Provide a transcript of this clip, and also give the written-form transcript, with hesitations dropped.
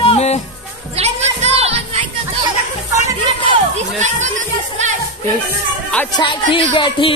मैं अच्छा ठीक है, ठीक।